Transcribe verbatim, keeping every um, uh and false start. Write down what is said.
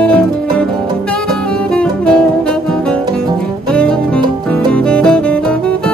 (no speech)